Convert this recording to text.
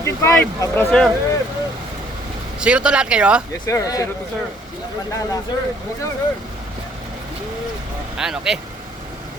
5. Abra, sir. Zero to lahat kayo? Yes, sir. Zero to sir. Ayan, okay.